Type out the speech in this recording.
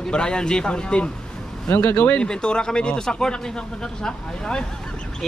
Brian J14. Anong gagawin? Pintura kami dito sa court.